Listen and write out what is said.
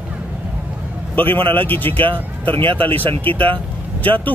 Bagaimana lagi jika ternyata lisan kita jatuh